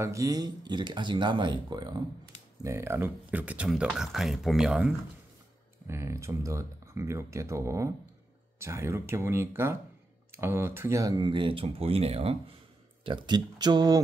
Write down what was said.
이렇게 아직 남아 있고요. 네, 이렇게 좀 더 가까이 보면 좀 더 흥미롭게도, 자, 이렇게 보니까 특이한 게 좀 보이네요. 자, 뒤쪽.